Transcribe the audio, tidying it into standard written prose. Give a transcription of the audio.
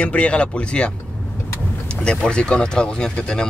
Siempre llega la policía. De por sí con nuestras bocinas que tenemos.